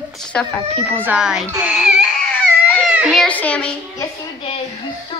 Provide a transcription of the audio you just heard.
Stuff at people's eye. Come here, Sammy. Yes, you did. You threw.